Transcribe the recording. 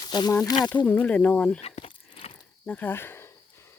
ประมาณ5 ทุ่มนู่นเลยนอน นะคะ